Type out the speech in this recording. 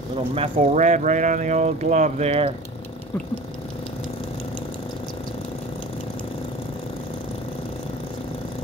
Little methyl red right on the old glove there.